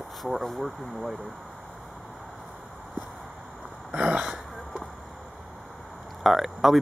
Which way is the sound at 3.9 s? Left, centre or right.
Right.